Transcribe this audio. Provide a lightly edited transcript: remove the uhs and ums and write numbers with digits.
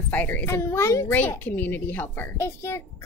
Firefighter is a great community helper. If you're